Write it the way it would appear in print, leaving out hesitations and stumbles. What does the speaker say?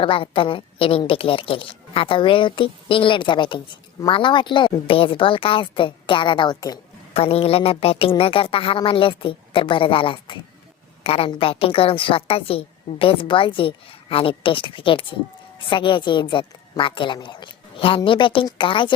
भारतानं inning declare केली. आता वेळ होती इंग्लंडच्या बॅटिंगची. मला वाटलं बेसबॉल काय असतं ते आता धावतील, पण इंग्लंडनं बॅटिंग न करता हार मानली असती तर बरं झालं असतं, कारण बॅटिंग करून स्वतःची, बेसबॉलची आणि टेस्ट क्रिकेटची सगळ्याची इज्जत मातीला मिळवली. ह्यांनी बॅटिंग करायची.